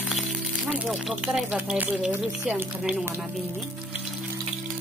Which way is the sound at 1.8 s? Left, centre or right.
Centre.